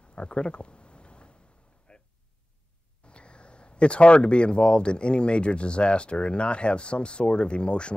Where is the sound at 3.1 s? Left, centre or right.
Left.